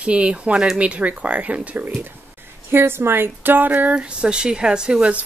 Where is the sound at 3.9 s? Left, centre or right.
Right.